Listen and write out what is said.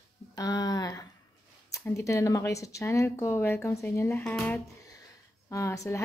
Andito na naman kayo sa channel ko. Welcome sa inyo lahat. Sa lahat.